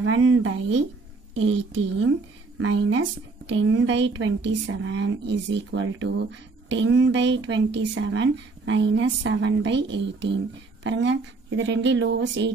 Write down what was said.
7 by 18 minus 10 by 27 is equal to 10 by 27 minus 7 by 18. பாருங்க, இது ரெண்டு லோவஸ்ட்.